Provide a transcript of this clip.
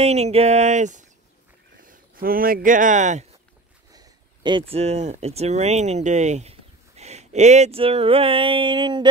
Raining, guys. Oh my God. It's a raining day. It's a raining day.